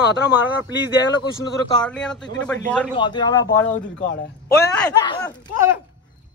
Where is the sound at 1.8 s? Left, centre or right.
Centre.